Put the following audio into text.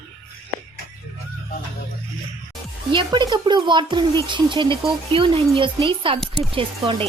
ఎప్పటికప్పుడు వార్తలను వీక్షించేందుకు Q9 news ని సబ్స్క్రైబ్ చేసుకోండి.